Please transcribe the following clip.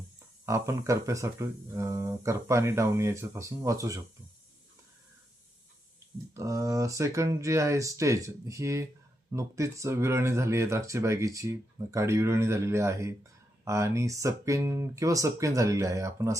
आपण करप्यासाठी करपा आणि डावणी याच्यापासून वाचू शकतो. सेकंड जी आहे स्टेज, ही नुकतीच विरळणी झाली आहे, द्राक्ष बागेची काडी विरळणी झालेली आहे आणि सबकेन किंवा सबकेन झालेली आहे. आपण असं.